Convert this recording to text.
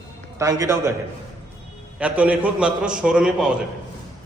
টাঙ্কিটাও দেখেন, এত নিখুঁত মাত্র শোরুমে পাওয়া যাবে।